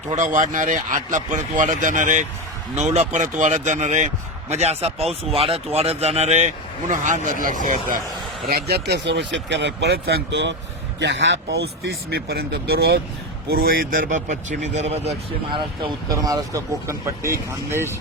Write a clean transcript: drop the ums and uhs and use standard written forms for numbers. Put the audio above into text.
थोडा वाढणार आहे, 8ला परत वाढत जाणार आहे, 9ला परत वाढत जाणार आहे. म्हणजे असा पाऊस वाढत वाढत जाणार आहे, म्हणून हा अंदाज लक्षात घ्यायचा. राज्यातल्या सर्व शेतकऱ्याला परत सांगतो की हा पाऊस 30 मे पर्यंत दररोज पूर्व विदर्भ, पश्चिम विदर्भ, दक्षिण महाराष्ट्र, उत्तर महाराष्ट्र, कोकणपट्टी, खानदेश.